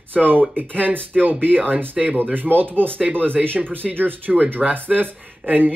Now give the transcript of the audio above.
So it can still be unstable. There's multiple stabilization procedures to address this, and